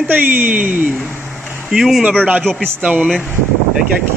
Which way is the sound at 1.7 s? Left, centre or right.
Centre.